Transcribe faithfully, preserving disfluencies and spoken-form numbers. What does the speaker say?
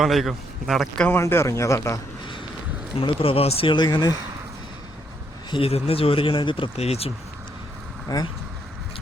അലൈക്കും. നടക്കാൻ വേണ്ടി ഇറങ്ങിയതാട്ടാ. നമ്മൾ പ്രവാസികൾ ഇങ്ങനെ ഇരുന്ന് ജോലി ചെയ്യണതിൽ പ്രത്യേകിച്ചും ഏ.